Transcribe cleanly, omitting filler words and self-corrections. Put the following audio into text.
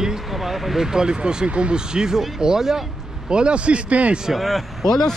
O Bertoli ficou sem combustível. Olha a assistência. Olha a